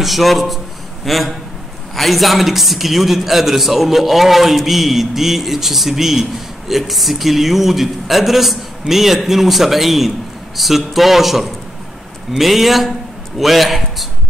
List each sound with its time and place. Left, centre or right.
0.0 s a man's voice: centre